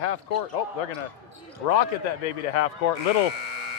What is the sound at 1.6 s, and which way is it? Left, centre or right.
Speech, left.